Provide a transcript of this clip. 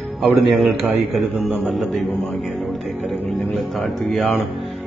അവിടുന്ന് ഞങ്ങൾക്കായി കരുതുന്ന നല്ല ദൈവമാകിയാൽ അവിടുത്തെ കരങ്ങൾ ഞങ്ങളെ താഴ്ത്തുകയാണ്.